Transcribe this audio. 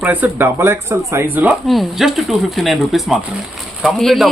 Price double XL size లో just ₹259 మాత్రమే. Complete.